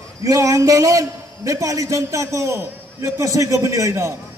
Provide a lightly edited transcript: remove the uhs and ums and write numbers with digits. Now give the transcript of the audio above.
यो आन्दोलन नेपाली जनताको, यो कसैको पनि होइन।